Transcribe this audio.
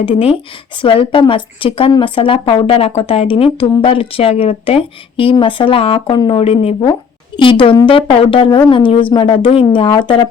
ಇದ್ದೀನಿ. ಸ್ವಲ್ಪ chicken masala powder ಹಾಕೋತಾ ಇದ್ದೀನಿ. ತುಂಬ ರುಚಿಯಾಗಿರುತ್ತೆ. ಈ ಮಸಾಲ ಹಾಕೊಂಡು ನೋಡಿ ನೀವು. ಇದೊಂದೇ ಪೌಡರ್ ನಾನು ಯೂಸ್ ಮಾಡೋದು, ಇನ್ಯಾವ ಥರ.